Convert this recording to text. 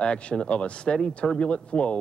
Action of a steady turbulent flow.